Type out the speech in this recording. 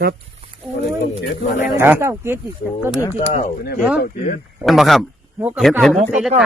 โอ้ย ฮะ 97อีกก็ดีที่ นั่นบ่ครับ หัวกับ เห็น เก้า